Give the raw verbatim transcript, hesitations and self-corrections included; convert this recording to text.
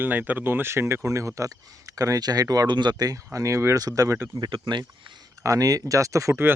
नाहीतर दोनच शेंडे खोडणे होतात, कारण याची हाईट वाढून जाते आणि वेळसुद्धा भेटत भेटत नाही आणि जास्त फुटवे.